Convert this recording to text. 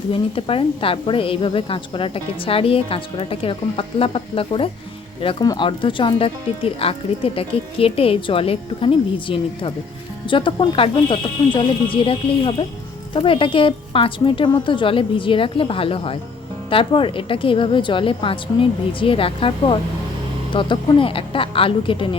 ধুয়ে নিতে পারেন। তারপরে এইভাবে কাঁচকলাটাকে ছাড়িয়ে কাঁচকলাটাকে এরকম পাতলা পাতলা করে এরকম অর্ধচন্দ্রাকৃতির আকৃতি এটাকে কেটে জলে একটুখানি ভিজিয়ে নিতে হবে। যতক্ষণ কাটবেন ততক্ষণ জলে ভিজিয়ে রাখলেই হবে, তবে এটাকে 5 মিনিটের মতো জলে ভিজিয়ে রাখলে ভালো হয়। তারপর এটাকে এভাবে জলে 5 মিনিট ভিজিয়ে রাখার পর ততক্ষণে একটা আলু কেটে নেওয়া।